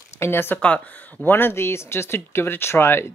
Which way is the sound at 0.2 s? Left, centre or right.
Left.